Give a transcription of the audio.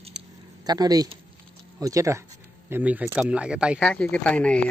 Cắt nó đi. Ôi chết rồi. Để mình phải cầm lại cái tay khác chứ cái tay này.